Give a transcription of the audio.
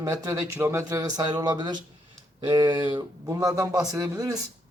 Metrede kilometre vesaire olabilir. Bunlardan bahsedebiliriz.